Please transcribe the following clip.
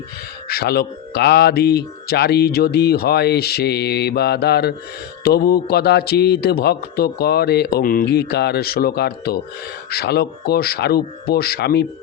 শালক্যাদি চারি যদি হয় সেবাদার, তবু কদাচিৎ ভক্ত করে অঙ্গীকার। শ্লোকার্থ: শালক্য সারূপ্য সামীপ্য।